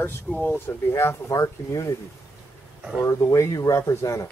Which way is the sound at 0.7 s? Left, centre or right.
Left.